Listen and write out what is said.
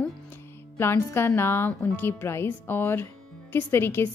Plants का नाम, उनकी प्राइस और किस तरीके।